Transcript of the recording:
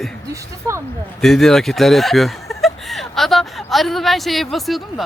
Düştü sandım. Deli deli hareketler yapıyor. Adam arada ben şeye basıyordum da.